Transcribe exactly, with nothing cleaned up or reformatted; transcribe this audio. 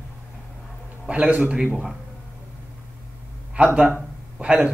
Wax laga soo tegay buu ahaa. Hadda waxaa la.